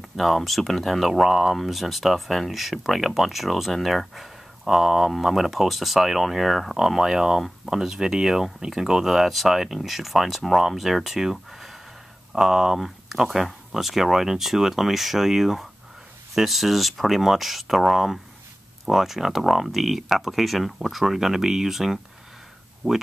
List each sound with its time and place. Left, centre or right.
0.1 s speech: centre
7.0 s speech: centre
22.8 s speech: centre